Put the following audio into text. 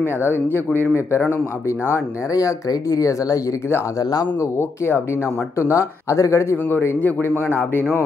அதாவது இந்திய குடியுரிமை பெறணும் அப்படின்னா நிறையா க்ரைட்டீரியாஸ் எல்லாம் இருக்குது. அதெல்லாம் அவங்க ஓகே அப்படின்னா மட்டும்தான் அதற்கடுத்து இவங்க ஒரு இந்திய குடிமகன் அப்படின்னு.